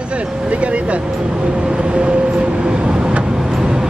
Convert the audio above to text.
Sir, halika rito.